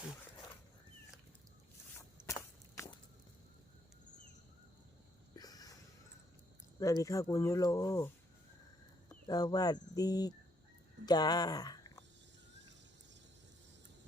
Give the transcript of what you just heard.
สวัสดีค่ะคุณยูโร สวัสดี จ้า